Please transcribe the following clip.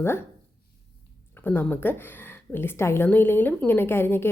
അപ്പം നമുക്ക് വലിയ സ്റ്റൈലൊന്നും ഇല്ലെങ്കിലും ഇങ്ങനെയൊക്കെ അരിഞ്ഞൊക്കെ.